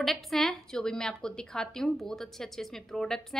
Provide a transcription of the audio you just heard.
Products हैं जो भी मैं आपको दिखाती हूँ, बहुत अच्छे अच्छे इसमें प्रोडक्ट्स हैं।